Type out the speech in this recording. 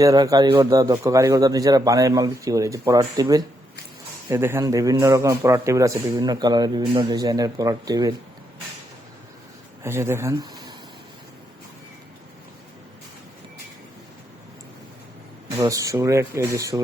নিজেরা কারিগররা, দক্ষ কারিগররা নিজেরা বানিয়ে মাল বিক্রি করে। এই যে পড়ার টেবিল, এই দেখেন বিভিন্ন রকমের পড়ার টেবিল আছে, বিভিন্ন কালারের বিভিন্ন ডিজাইনের পড়ার টেবিল। এই যে দেখেন সুরেক, এই যে।